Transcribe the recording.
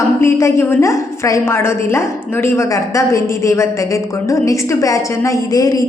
ಕಂಪ್ಲೀಟಾಗಿ ಇವನ್ನ ಫ್ರೈ ಮಾಡೋದಿಲ್ಲ. ನೋಡಿ, ಇವಾಗ ಅರ್ಧ ಬೆಂದಿದೆ. ಇವಾಗ ತೆಗೆದುಕೊಂಡು ನೆಕ್ಸ್ಟ್ ಬ್ಯಾಚನ್ನು ಇದೇ ರೀತಿ.